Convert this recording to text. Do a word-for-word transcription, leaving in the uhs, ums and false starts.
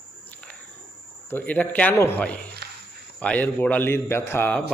তো এটা কেন হয় পায়ের গোড়ালির ব্যথা?